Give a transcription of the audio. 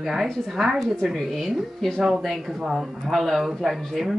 Guys, het haar zit er nu in. Je zal denken van, hallo kleine zeemeermin.